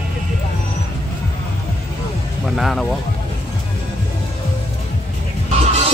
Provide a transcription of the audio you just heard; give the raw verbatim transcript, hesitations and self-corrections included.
Banana walk.